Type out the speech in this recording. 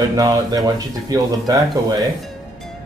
Now they want you to peel the back away.